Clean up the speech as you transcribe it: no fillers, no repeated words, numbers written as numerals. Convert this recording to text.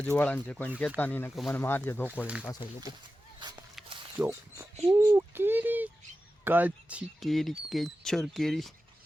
બાજુવાળાને છે, કોઈને કહેતા નહીં, નકર મને મારજે ધોકો લઈને પાછો લોકો. જો કેરી, કાચી કેરી, કેચર કેરી.